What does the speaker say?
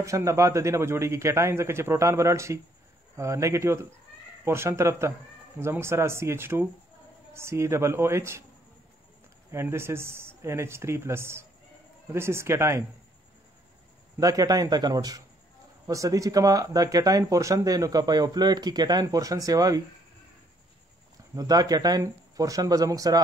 نه بعد د دې نه به جوړیږي cation، ځکه چې پروټان به لاړ شي negative portion طرف ته. زموږ سره CH2 COOH and this is NH3 plus. This is cation. دا cation ته convert شو. اوس دې چې کومه دا cation portion دی، نو که په یو fluid کې cation portion سیوا وي، نو دا cation portion به زموږ سره.